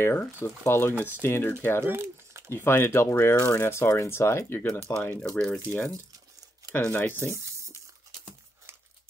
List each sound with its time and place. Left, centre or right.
0.0 s speech: left
0.9 s speech: right
1.2 s speech: left
1.9 s crumpling: right
2.5 s speech: left
5.2 s speech: centre
5.7 s speech: left
7.3 s a sound: right